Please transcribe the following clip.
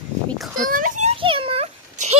So let me see the camera.